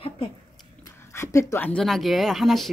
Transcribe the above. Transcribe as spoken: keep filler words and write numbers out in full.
핫팩. 핫팩도 안전하게 하나씩.